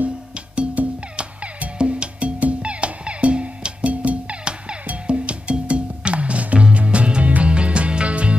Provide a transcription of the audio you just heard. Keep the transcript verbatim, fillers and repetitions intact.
(no speech)